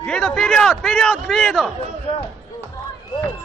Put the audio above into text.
Гвидо, вперед! Вперед, Гвидо!